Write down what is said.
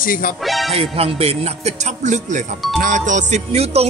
ครับ ให้พลังเบสหนักกระชับลึกเลยครับ หน้าจอ 10 นิ้วตรง